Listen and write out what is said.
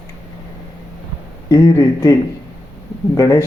ಈ ರೀತಿ ಗಣೇಶ.